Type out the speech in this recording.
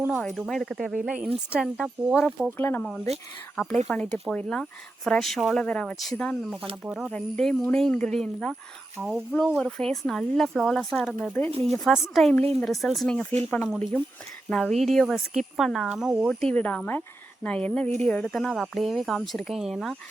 எதுவுமே எடுக்க தேவையில்லை. இன்ஸ்டண்ட்டாக போகிற போக்கில் நம்ம வந்து அப்ளை பண்ணிட்டு போயிடலாம். Fresh aloe vera வச்சு தான் நம்ம பண்ண போகிறோம். ரெண்டே மூணே இன்க்ரீடியன்ட் தான். அவ்வளோ ஒரு ஃபேஸ் நல்ல ஃப்ளாலெஸ்ஸாக இருந்தது. நீங்கள் ஃபஸ்ட் டைம்லேயே இந்த ரிசல்ட்ஸ் நீங்கள் ஃபீல் பண்ண முடியும். நான் வீடியோவை ஸ்கிப் பண்ணாமல் ஓட்டி விடாமல் நான் என்ன வீடியோ எடுத்தேனோ அதை அப்படியே காமிச்சிருக்கேன். ஏன்னா